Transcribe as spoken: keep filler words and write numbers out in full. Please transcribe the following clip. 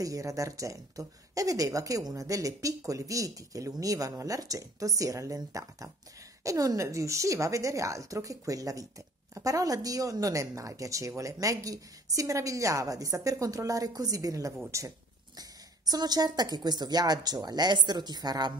Era d'argento e vedeva che una delle piccole viti che lo univano all'argento si era allentata e non riusciva a vedere altro che quella vite. La parola Dio non è mai piacevole. Maggie si meravigliava di saper controllare così bene la voce. Sono certa che questo viaggio all'estero ti farà.